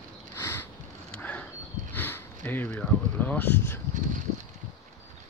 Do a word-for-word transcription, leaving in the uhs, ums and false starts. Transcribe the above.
Here we are at last.